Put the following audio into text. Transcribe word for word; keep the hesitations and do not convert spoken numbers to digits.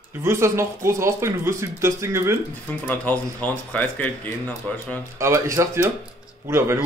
Du wirst das noch groß rausbringen, du wirst das Ding gewinnen. Die fünfhunderttausend Pounds Preisgeld gehen nach Deutschland. Aber ich sag dir, Bruder, wenn du